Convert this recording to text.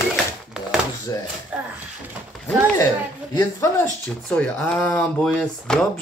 Dobrze. Nie, jest 12. Co ja? A, bo jest dobrze.